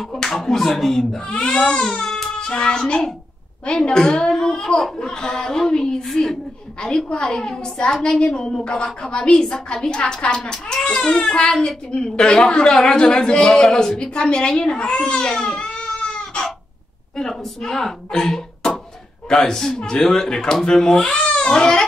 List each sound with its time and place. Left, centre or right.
0.0 s speech: centre
1.2 s speech: left
7.2 s speech: centre
15.0 s crying: left
17.2 s speech: centre